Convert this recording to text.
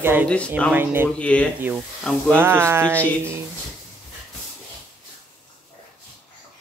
From this in my next armhole here, video. I'm going to stitch it. Bye.